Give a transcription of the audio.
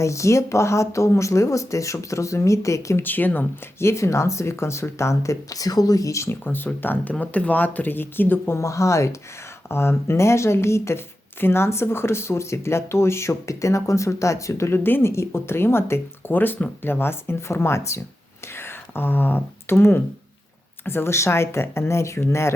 Є багато можливостей, щоб зрозуміти, яким чином є фінансові консультанти, психологічні консультанти, мотиватори, які допомагають. Не жалійте фінансових ресурсів для того, щоб піти на консультацію до людини і отримати корисну для вас інформацію. Тому залишайте енергію не.